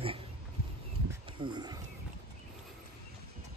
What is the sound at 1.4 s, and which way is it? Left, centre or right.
Speech, centre.